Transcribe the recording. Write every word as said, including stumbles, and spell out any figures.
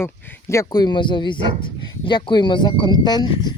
Дякуємо за візит, дякуємо за контент.